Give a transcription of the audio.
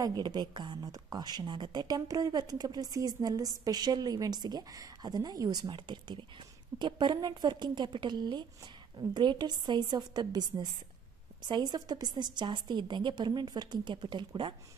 ಆಗಿಡಬೇಕಾ ಅನ್ನೋದು ಕ್ವಶನ್ ಆಗುತ್ತೆ. Temporary working capital seasonal, special ಇವೆಂಟ್ಸಿಗೆ ಅದನ್ನು ಯೂಸ್ ಮಾಡ್ತಿರ್ತೀವಿ. Okay, permanent working ಕ್ಯಾಪಿಟಲಲ್ಲಿ greater size of the business, size of the business ಜಾಸ್ತಿ ಇದ್ದಂಗೆ permanent working capital ಕೂಡ.